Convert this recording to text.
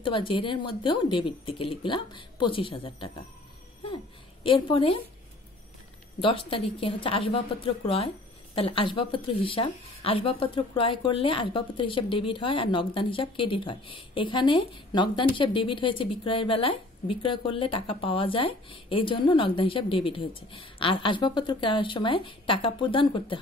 বা জেরের মধ্যেও ডেবিট দিকে লিখলাম 25,000 টাকা। হ্যাঁ, এরপরে 10 তারিখে হচ্ছে আসবাবপত্র ক্রয়। তাহলে আসবাবপত্র হিসাব, আসবাবপত্র ক্রয় করলে আসবাবপত্র হিসাব ডেবিট হয় আর নগদান হিসাব ক্রেডিট হয়। এখানে নগদান হিসাব ডেবিট হয়েছে বিক্রয়ের বেলায়, বিক্রয় করলে টাকা পাওয়া যায়, এই জন্য নগদান হিসাব ডেবিট হয়েছে। আর আসবাবপত্র ক্রয়ের সময় টাকা প্রদান করতে হয়।